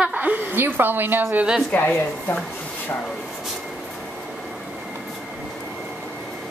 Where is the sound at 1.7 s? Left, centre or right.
Left.